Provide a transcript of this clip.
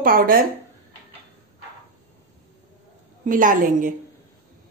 Powder मिला लेंगे।